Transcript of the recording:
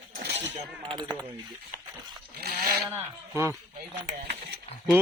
మాది దూరం ఇది. ఆ.